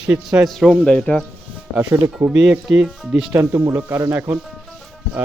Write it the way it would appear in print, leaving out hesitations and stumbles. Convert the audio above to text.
স্বেচ্ছায় শ্রম দেয়, এটা আসলে খুবই একটি দৃষ্টান্তমূলক। কারণ এখন